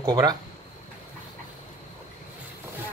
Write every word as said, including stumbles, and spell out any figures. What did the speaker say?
Cobra.